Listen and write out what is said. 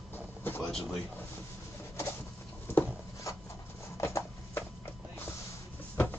Allegedly.